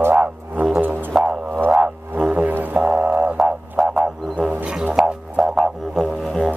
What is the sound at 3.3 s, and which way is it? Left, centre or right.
Didgeridoo, centre.